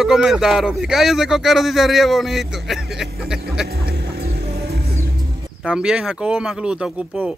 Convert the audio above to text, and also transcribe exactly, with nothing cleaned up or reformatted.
Comentaron, que ay, ese coquero sí se ríe bonito. También Jacobo Majluta ocupó